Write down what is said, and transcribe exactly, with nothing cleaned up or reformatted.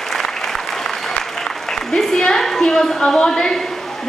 This year, he was awarded